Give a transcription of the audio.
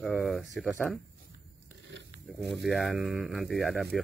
sitosan, kemudian nanti ada